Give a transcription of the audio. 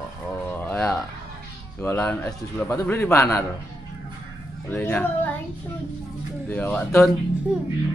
Oh ya. Jualan es jus gula batu beli di mana tuh? Belinya? Di Wawaktun.